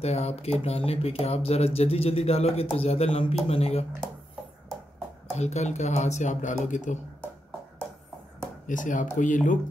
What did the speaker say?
है आपके डालने पे कि आप ज़रा जल्दी जल्दी डालोगे तो ज़्यादा लंपी बनेगा, हल्का हल्का हाथ से आप डालोगे तो जैसे आपको ये लुक।